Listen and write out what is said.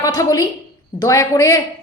কথা বলি, দয়া করে।